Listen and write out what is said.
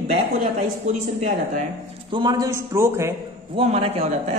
Back हो जाता है, इस पोजीशन पे आ जाता है, तो हमारा जो स्ट्रोक है वो हमारा क्या हो जाता है?